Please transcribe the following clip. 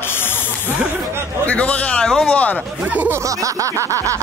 Ficou pra caralho, vambora.